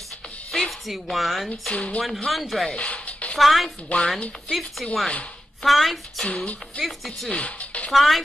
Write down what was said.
51 to 100. 5 1 51, 5 2 52, 5.